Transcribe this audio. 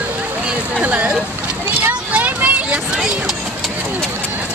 Hello? Yes, ma'am.